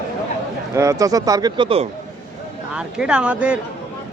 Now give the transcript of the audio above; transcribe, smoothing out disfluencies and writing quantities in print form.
চাচা, টার্গেট কত? টার্গেট আমাদের।